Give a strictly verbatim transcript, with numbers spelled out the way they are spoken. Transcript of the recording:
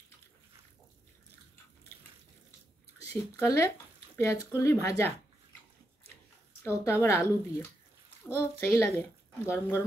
শীতকালে পেঁয়াজকলি ভাজা, তাও তো আবার আলু দিয়ে, ও সেই লাগে গরম গরম।